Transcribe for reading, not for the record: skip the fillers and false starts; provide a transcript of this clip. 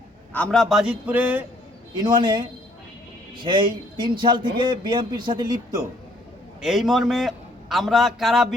আমরা বাজিতপুরে ইউনিয়নে সেই 3 সাল থেকে বিএনপির সাথে লিপ্ত। এই মর্মে আমরা কারা।